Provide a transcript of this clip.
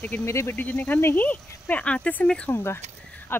लेकिन मेरे बेटू जी ने कहा नहीं, मैं आते समय खाऊंगा। अब।